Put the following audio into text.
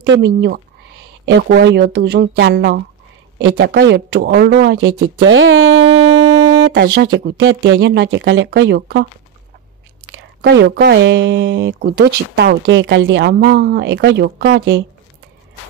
Tê mình nhọ em của vô từ trong chăn lo em chả có vô chỗ luôn chị chế tại sao chị cũng tiền tiền nhưng nó chỉ cái liệu có vô có em cụ tôi chỉ tàu chị cái liệu mà em có vô có chị.